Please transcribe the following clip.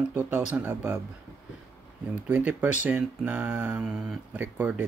2,000 above, yung 20% ng recorded.